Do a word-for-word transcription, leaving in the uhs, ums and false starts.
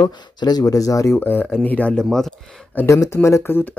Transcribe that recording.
ስለዚህ ወደ ዛሬው እንሄዳለን ማለት ነው። እንደምትመለከቱት።